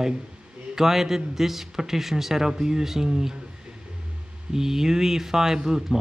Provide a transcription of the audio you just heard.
Guided disk partition setup using UEFI Bootmod.